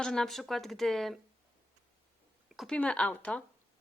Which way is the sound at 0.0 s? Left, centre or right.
Centre.